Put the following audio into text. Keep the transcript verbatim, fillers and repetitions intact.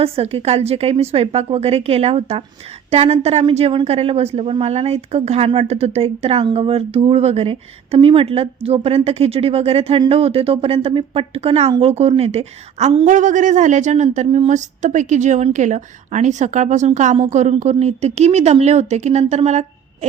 असं की काल जे काही मी स्वयंपाक वगैरे केला होता, त्यानंतर आम्ही जेवण करायला बसलो, पण मला ना इतकं घाण वाटत होतं, एकतर अंगावर धूळ वगैरे. तर मी म्हटलं जोपर्यंत खिचडी वगैरे थंड होते तोपर्यंत मी पटकन आंघोळ करून येते. आंघोळ वगैरे झाल्याच्या नंतर मी मस्तपैकी जेवण केलं आणि सकाळपासून कामं करून करून इतकी मी दमले होते की नंतर मला.